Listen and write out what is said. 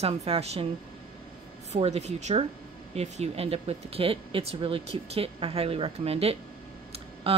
Some fashion for the future if you end up with the kit. It's a really cute kit. I highly recommend it.